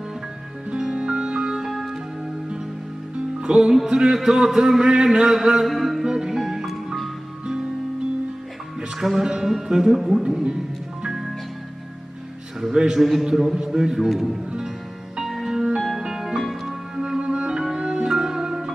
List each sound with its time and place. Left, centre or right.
0.7 s music: centre
1.7 s music: centre
3.2 s music: right
3.9 s a man's voice: centre
5.7 s music: centre
9.0 s a man's voice: centre
10.4 s music: centre
12.5 s a man's voice: centre
14.0 s speech: centre
15.2 s music: centre